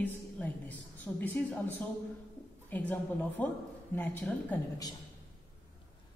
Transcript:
Is like this. So this is also example of a natural convection.